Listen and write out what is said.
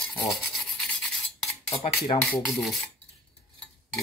Ó. Só para tirar um pouco do